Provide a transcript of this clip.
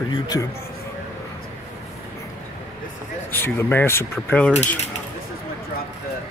For YouTube. See the massive propellers.